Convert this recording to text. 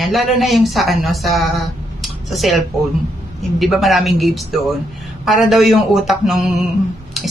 Lalo na yung sa ano, sa cellphone. Di ba maraming games doon? Para daw yung utak nung